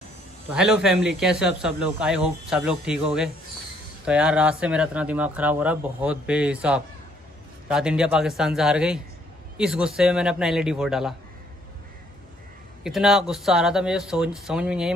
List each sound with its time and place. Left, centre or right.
0.5 s speech: centre
12.8 s speech: centre